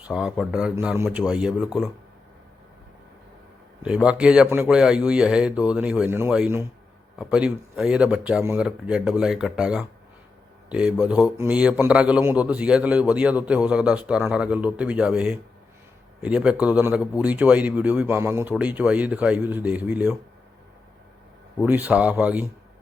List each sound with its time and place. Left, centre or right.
0.1 s a man's voice: centre
3.8 s a man's voice: centre
21.6 s speech: centre